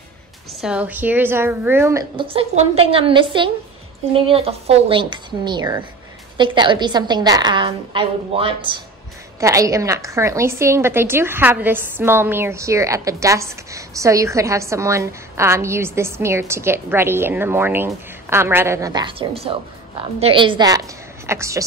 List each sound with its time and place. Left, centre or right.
0.6 s a woman's voice: centre